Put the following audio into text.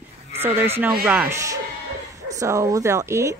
So there's no rush. So they'll eat.